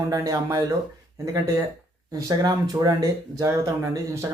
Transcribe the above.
ఉండండి అమ్మాయిలు, ఎందుకంటే ఇన్స్టాగ్రామ్ చూడండి, జాగ్రత్తగా ఉండండి. ఇన్స్టాగ్రామ్.